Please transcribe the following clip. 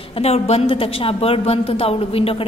ಅಂದರೆ ಅವ್ಳು ಬಂದ ತಕ್ಷಣ, ಆ ಬರ್ಡ್ ಬಂತು ಅಂತ ಅವಳು ವಿಂಡೋ ಕಡೆ.